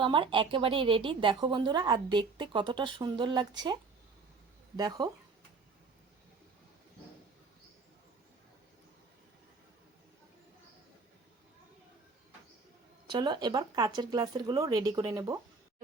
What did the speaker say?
আমার একেবারেই রেডি। দেখো বন্ধুরা, আর দেখতে কতটা সুন্দর লাগছে দেখো। চলো এবার কাচের গ্লাসেরগুলো রেডি করে নেব।